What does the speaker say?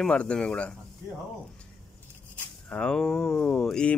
مردمے گڑا۔ ہاؤ، اے۔